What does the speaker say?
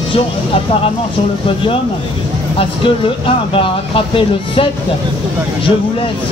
Apparemment sur le podium, à ce que le 1 va rattraper le 7. Je vous laisse.